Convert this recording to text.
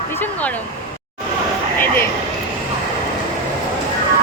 ভীষণ গরম। এই যে।